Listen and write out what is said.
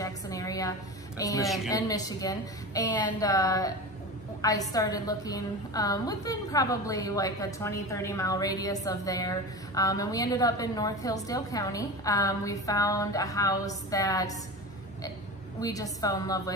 Jackson area. That's Michigan. And Michigan. And I started looking within probably like a 20, 30 mile radius of there. And we ended up in North Hillsdale County. We found a house that we just fell in love with.